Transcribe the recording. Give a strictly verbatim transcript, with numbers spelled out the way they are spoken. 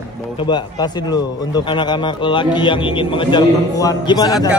Coba kasih dulu untuk anak-anak lelaki yang ingin mengejar perempuan. Gimana Saat cara?